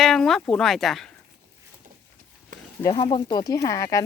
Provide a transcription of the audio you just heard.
งัวผู้น้อยจ้ะ เดี๋ยวเฮาเบิ่งตัวที่ห้ากัน